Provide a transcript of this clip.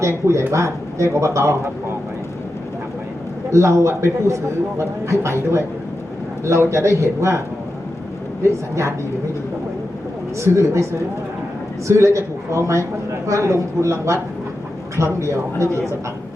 แจ้งผู้ใหญ่บ้าน แจ้งอบต เราอะเป็นผู้ซื้อให้ไปด้วย เราจะได้เห็นว่า เฮ้ยสัญญาณดีหรือไม่ดี ซื้อหรือไม่ซื้อ ซื้อแล้วจะถูกฟ้องไหมเพราะฉะนั้นลงทุนรังวัด ครั้งเดียวไม่กี่สตางค์